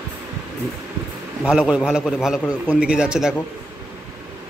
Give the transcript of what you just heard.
ভালো করে, ভালো করে, ভালো করে, কোন দিকে যাচ্ছে দেখো।